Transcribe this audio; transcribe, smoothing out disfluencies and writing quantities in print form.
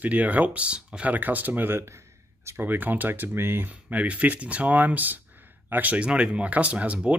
Video helps. I've had a customer that has probably contacted me maybe 50 times. Actually, he's not even my customer, hasn't bought